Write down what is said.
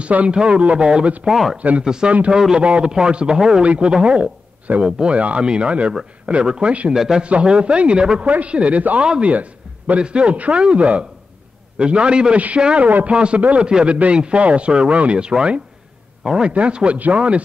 Sum total of all of its parts, and that the sum total of all the parts of a whole equal the whole. Say, well, boy, I mean, I never questioned that. That's the whole thing. You never question it. It's obvious. But it's still true, though. There's not even a shadow or possibility of it being false or erroneous, right? All right, that's what John is